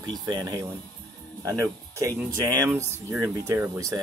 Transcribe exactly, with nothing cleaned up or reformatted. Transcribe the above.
Peace Van Halen. I know Caden Jams, you're gonna be terribly sad.